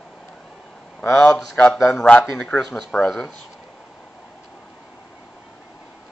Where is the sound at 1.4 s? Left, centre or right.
Centre.